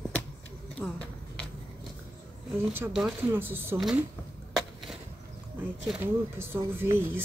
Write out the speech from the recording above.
Ó, a gente aborta o nosso sonho. Aí que é bom o pessoal ver isso.